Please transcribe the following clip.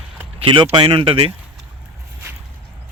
Kilo పైన ఉంటుంది.